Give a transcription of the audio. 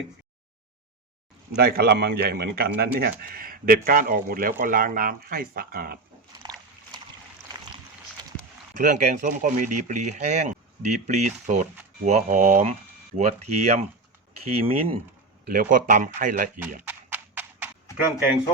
ได้กะละมังใหญ่เหมือนกันนะเนี่ย เด็ดก้านออกหมดแล้วก็ล้างน้ำให้สะอาด เครื่องแกงส้มก็มีดีปลีแห้ง ดีปลีสด หัวหอม หัวเทียม ขี้มิ้น แล้วก็ตำให้ละเอียด เครื่องแกงส้ม